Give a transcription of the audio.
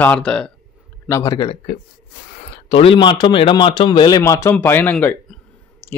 சார்ந்த நபர்களுக்கு தொழில் மாற்றம், இடமாற்றம், வேலை மாற்றம், பயணங்கள்.